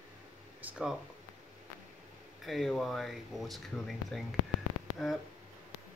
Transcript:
It's got AOI water cooling thing.